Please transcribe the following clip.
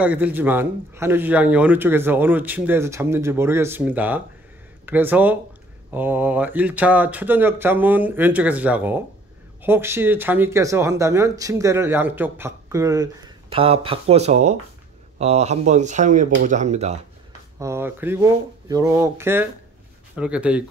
생각이 들지만 한효주 양이 어느 쪽에서 어느 침대에서 잡는지 모르겠습니다. 그래서 1차 초저녁 잠은 왼쪽에서 자고 혹시 잠이 깨서 한다면 침대를 양쪽 밖을 다 바꿔서 한번 사용해 보고자 합니다. 그리고 요렇게 돼 있고.